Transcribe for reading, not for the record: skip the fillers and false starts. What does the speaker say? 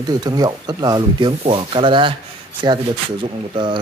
Từ thương hiệu rất là nổi tiếng của Canada. Xe thì được sử dụng một.